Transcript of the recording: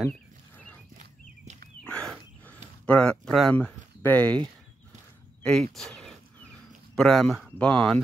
5 3 8 5 4.